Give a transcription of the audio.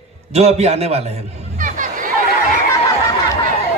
जो अभी आने वाले हैं।